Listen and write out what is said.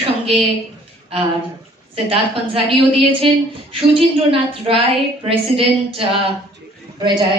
সঙ্গে সিদ্ধার্থ পানসারিও দিয়েছেন। সুচিন্দ্রনাথ রায়, প্রেসিডেন্ট।